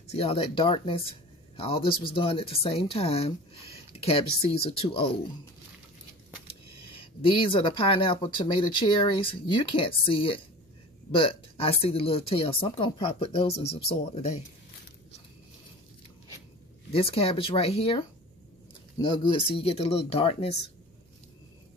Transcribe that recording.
See all that darkness? All this was done at the same time. The cabbage seeds are too old. These are the pineapple tomato cherries. You can't see it, but I see the little tail. So I'm going to probably put those in some soil today. This cabbage right here, no good. See, you get the little darkness.